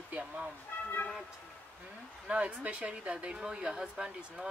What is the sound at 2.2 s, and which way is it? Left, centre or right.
Speech, right.